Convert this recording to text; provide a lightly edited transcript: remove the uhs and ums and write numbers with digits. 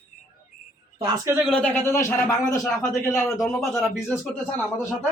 তো আজকে যেগুলো দেখাতে চাই, সারা বাংলাদেশের আফা থেকে যারা ধন্যবাদ, যারা বিজনেস করতে চান আমাদের সাথে।